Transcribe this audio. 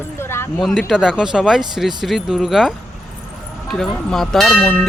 মন্দিরটা দেখো সবাই, শ্রী শ্রী দুর্গা কিরকম মাতার মন্দির।